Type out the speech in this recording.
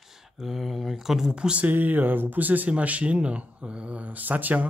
Quand vous poussez ces machines, ça tient.